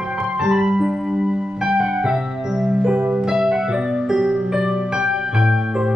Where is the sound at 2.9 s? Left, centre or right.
Right.